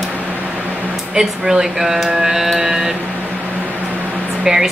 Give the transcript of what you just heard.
It's really good. It's very